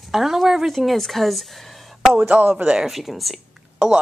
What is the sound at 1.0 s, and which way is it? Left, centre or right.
Speech, centre.